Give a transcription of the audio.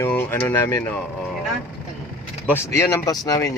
Yung ano namin, oh. Boss, yan ang boss namin.